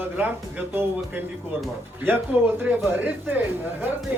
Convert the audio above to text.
Грам готового комбікорма, якого треба ретельно, гарненько.